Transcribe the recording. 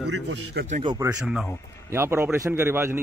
पूरी कोशिश करते हैं कि ऑपरेशन ना हो। यहाँ पर ऑपरेशन का रिवाज नहीं।